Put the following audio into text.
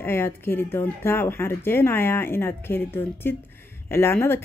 Ayaad ka heli doontaa. Waxaan rajeynayaa inaad ka heli doontid cilaanada.